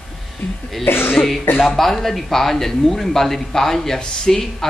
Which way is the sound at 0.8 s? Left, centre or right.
Left.